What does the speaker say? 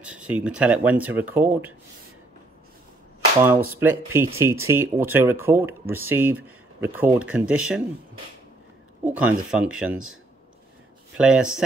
So you can tell it when to record. File split, PTT, auto record, receive, record condition. All kinds of functions. Player set.